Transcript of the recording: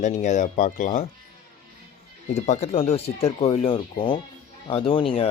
நீங்கள் அதை பார்க்கலாம். இது பக்கத்தில் வந்து ஒரு சித்தர் கோவிலும் இருக்கும். அதுவும் நீங்கள்.